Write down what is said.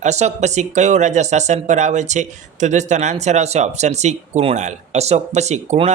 અશોક પછી કયો રાજા શાસન પર આવે છે? તો દોસ્તો, આન્સર આવશે ઓપ્શન સી, કૃણાલ. અશોક પછી કૃણાલ.